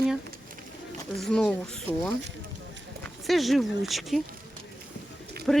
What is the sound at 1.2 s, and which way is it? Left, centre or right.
Speech, centre.